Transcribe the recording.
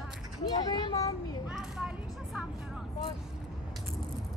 شما بریم، ما هم میایم. اولیش سمت راست. باش.